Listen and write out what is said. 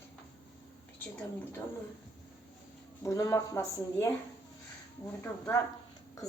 Peçetem burada mı? Burnum akmasın diye. Vurdum da.